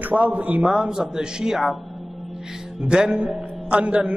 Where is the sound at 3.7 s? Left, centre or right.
Right.